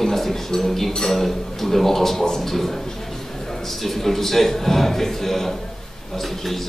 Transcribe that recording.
Gymnastics give to the motorsport and to you? It's difficult to say. I think Gymnastics is